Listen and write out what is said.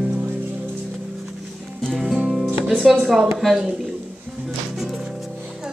This one's called Honeybee.